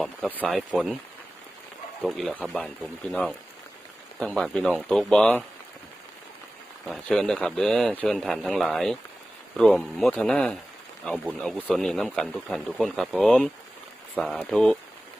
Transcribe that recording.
อมกับสายฝน ตกอีกแล้วครับบ้านผมพี่น้อง ตั้งบ้านพี่น้องตกบ่ เชิญเด้อครับเด้อเชิญท่านทั้งหลาย ร่วมโมทนาเอาบุญเอากุศลนี่น้ำกันทุกท่านทุกคนครับผม สาธุ